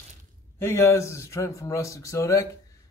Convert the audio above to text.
Hey guys, this is Trent from Rustic Sodek.